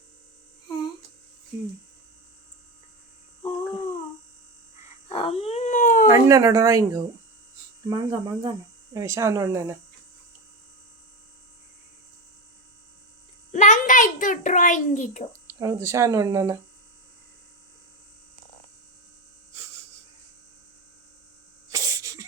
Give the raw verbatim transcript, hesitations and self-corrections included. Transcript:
ಹ್ಮ್. ಅಮ್ಮ. ಅಣ್ಣನ ಡ್ರಾಯಿಂಗ್ ಅವು. ಮಂಗ ಮಂಗನ. ಅವೇ ಶಾನು ಅಣ್ಣನ. ಮಂಗ ಇದ್ದು ಡ್ರಾಯಿಂಗ್ ಇದು. ಹೌದು, ಶಾನು ಅಣ್ಣನ.